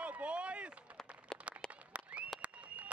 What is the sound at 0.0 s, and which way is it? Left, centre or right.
Chop, right.